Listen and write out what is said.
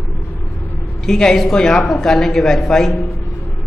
ठीक है, इसको यहाँ पर कर लेंगे वेरीफाई।